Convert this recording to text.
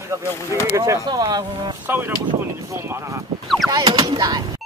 给个钱，稍微有点不舒服你就说我马上哈。加油，一仔！